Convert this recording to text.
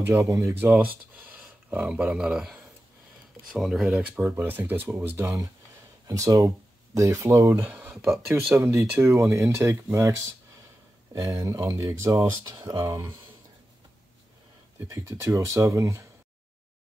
Job on the exhaust, but I'm not a cylinder head expert, but I think that's what was done. And so they flowed about 272 on the intake max, and on the exhaust, they peaked at 207.